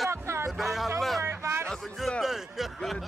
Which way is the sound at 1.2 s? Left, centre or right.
Right.